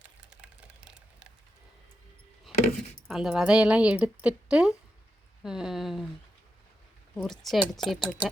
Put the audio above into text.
அந்த விதையெல்லாம் எடுத்துட்டு உரித்து அடிச்சிட்ருக்கேன்.